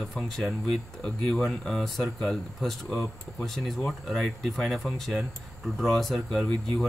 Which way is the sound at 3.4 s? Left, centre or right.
Centre.